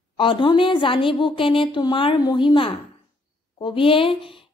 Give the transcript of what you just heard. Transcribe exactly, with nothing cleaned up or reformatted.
অধমে জানিবো কেনে তোমাৰ মহিমা। কবিয়ে।